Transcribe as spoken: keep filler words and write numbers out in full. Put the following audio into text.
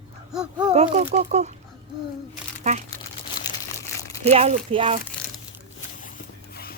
Go, go, go, go. ไป ถือเอาลูกถือเอา